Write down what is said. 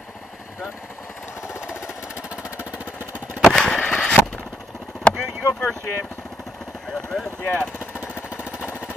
You go first, James. I go first? Yeah.